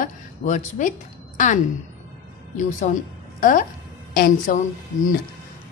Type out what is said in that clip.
Words with un. U sound A, N sound N.